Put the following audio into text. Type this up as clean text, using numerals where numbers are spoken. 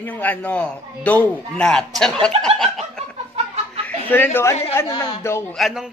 Yung ano, donut. Charot. So yung dough, ano ng dough? Anong